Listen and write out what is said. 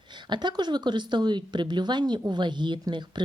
А також використовують при блюванні у вагітних, при